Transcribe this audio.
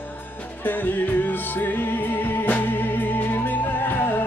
Can you see me now?